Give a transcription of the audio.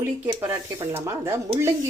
மூலிகை பராட்டே பண்ணலாமா? அதாவது முள்ளங்கி.